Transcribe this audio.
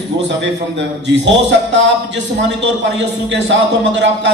Goes away from the Jesus. हो सकता आप जिस्मानी तौर पर यीशु के साथ हो, मगर आपका।